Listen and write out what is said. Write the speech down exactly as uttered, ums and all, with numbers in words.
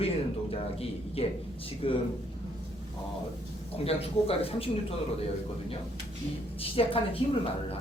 조이는 동작이 이게 지금 어, 공장 출고가가 삼십 뉴턴으로 되어 있거든요. 이 시작하는 힘을 말을.